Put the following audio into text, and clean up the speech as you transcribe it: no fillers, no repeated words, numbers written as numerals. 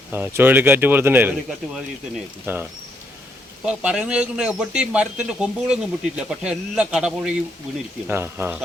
ചുഴലിക്കാറ്റ് പോലെ തന്നെ ആയിരുന്നു. ചുഴലിക്കാറ്റ് മാതിരി തന്നെയായിരുന്നു. ഇപ്പൊ പറയുന്നത് കേൾക്കുന്നത് എവിടെയും മരത്തിന്റെ കൊമ്പുകളൊന്നും പൊട്ടിയിട്ടില്ല, പക്ഷെ എല്ലാ കടപുഴകി വീണിരിക്കുകയാണ്.